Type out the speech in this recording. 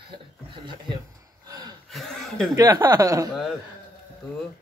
Kaya 1, 2.